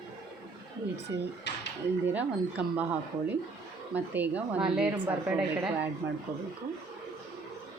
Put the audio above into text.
Beads ಇಲ್ದಿರ ಒಂದು ಕಂಬ ಹಾಕ್ಕೊಳ್ಳಿ. ಮತ್ತು ಈಗ ಒಂದು ಬರಬೇಡ ಈ ಕಡೆ. ಆ್ಯಡ್ ಮಾಡ್ಕೋಬೇಕು.